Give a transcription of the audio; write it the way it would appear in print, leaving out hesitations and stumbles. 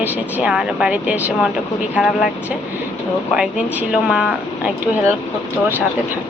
এসেছি, আর বাড়িতে এসে মনটা খুবই খারাপ লাগছে। তো কয়েকদিন ছিল, মা একটু হেল্প করতো, সাথে থাকতো।